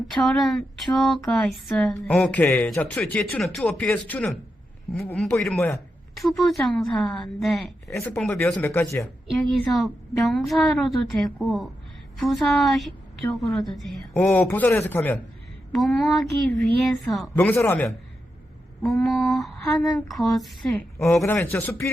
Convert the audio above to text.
절은 주어가 있어야 돼. 오케이. 자, to, 뒤에 to는 to appear에서 to는 문법 이름 뭐야? to부정사인데 해석 방법이 여기서 몇 가지야? 여기서 명사로도 되고 부사 쪽으로도 돼요. 오, 부사로 해석하면? 뭐뭐 하기 위해서. 명사로 하면? 뭐뭐 하는 것을. 그 다음에 저 superior.